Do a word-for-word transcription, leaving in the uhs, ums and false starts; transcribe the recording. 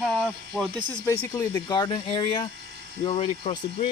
Have, well, this is basically the garden area. We already crossed the bridge.